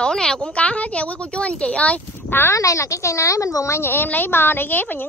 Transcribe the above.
Chỗ nào cũng có hết nha quý cô chú anh chị ơi. Đó, đây là cái cây nái bên vườn mai nhà em lấy bo để ghép vào những.